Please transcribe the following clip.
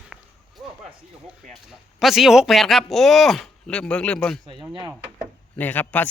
โอ้ภาษีก็68ละ ภาษี68ครับ โอ้ลืมเบิ่งลืมเบิ่ง ใส่เงา นี่ครับภา